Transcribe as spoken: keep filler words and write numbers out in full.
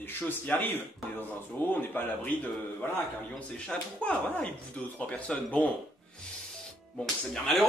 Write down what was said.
Des choses qui arrivent. On est dans un zoo, on n'est pas à l'abri de... Voilà, qu'un lion s'échappe. Pourquoi? Voilà, il bouffe deux ou trois personnes. Bon, bon, c'est bien malheureux.